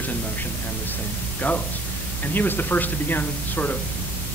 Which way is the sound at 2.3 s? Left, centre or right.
Left.